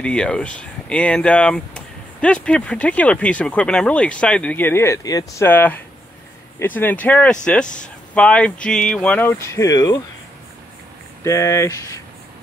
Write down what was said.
Videos. And this particular piece of equipment, I'm really excited to get it. It's an Enterasys 5G 102 dash.